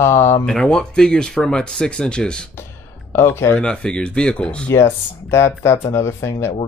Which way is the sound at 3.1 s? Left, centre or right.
Left.